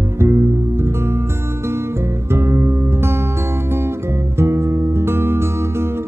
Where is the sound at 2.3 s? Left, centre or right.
Right.